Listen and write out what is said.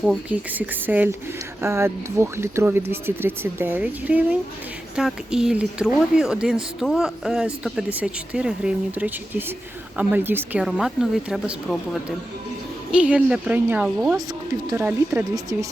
Упаковки XXL двохлітрові 239 гривень. Так, і літрові 1 100 154 гривні. До речі, якийсь мальдівський аромат новий, треба спробувати. І гель для прання Лоск 1,5 літра.